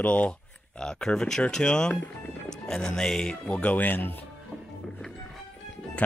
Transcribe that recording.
Little curvature to them, and then they will go in.